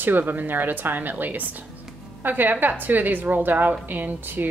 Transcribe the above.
Two of them in there at a time at least. Okay, I've got two of these rolled out into